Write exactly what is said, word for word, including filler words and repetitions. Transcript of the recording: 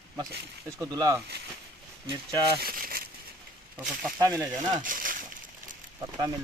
बस इसको धुला मिर्चा और पत्ता मिलेगा ना, पत्ता मिल।